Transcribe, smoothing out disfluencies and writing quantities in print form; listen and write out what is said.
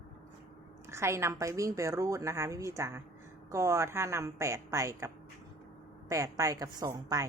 ใครนำไปวิ่งไปรูดนะคะพี่ๆจ๋าก็ถ้านำ8ไปกับ 8 ไปกับ 2 ไป